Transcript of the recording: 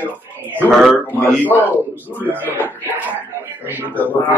Herb, meat.